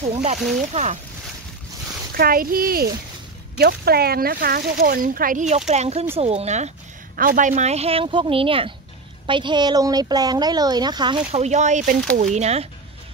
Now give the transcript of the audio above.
ถุงแบบนี้ค่ะ ใครที่ ยกแปลงนะคะ ทุกคนใครที่ยกแปลงขึ้นสูงนะ เอาใบไม้แห้งพวกนี้เนี่ย ไปเทลงในแปลงได้เลยนะคะ ให้เขาย่อยเป็นปุ๋ยนะ